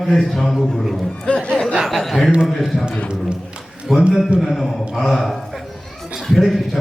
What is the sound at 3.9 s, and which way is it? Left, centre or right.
Speech, centre.